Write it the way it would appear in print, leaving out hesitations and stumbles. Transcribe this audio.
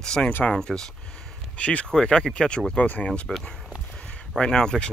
The same time, because she's quick. I could catch her with both hands, but right now I'm fixing